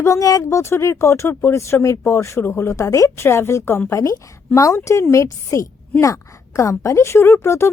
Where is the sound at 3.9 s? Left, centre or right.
Left.